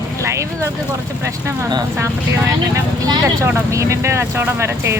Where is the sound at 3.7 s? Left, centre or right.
Right.